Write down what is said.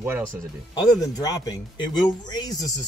What else does it do? Other than dropping, it will raise the